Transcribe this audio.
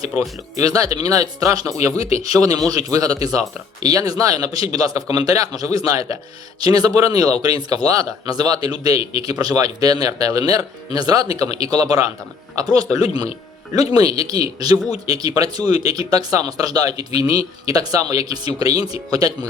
Профілю. І ви знаєте, мені навіть страшно уявити, що вони можуть вигадати завтра. І я не знаю, напишіть, будь ласка, в коментарях, може, ви знаєте, чи не заборонила українська влада називати людей, які проживають в ДНР та ЛНР, не зрадниками і колаборантами, а просто людьми. Людьми, які живуть, які працюють, які так само страждають від війни і так само, як і всі українці, хотять миру.